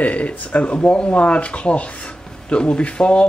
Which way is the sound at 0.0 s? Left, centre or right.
Left.